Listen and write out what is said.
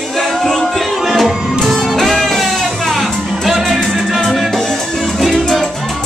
Indestructible. ¡Epa! Well, ladies and gentlemen.